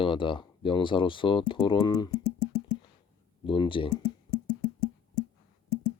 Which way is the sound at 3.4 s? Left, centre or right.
Centre.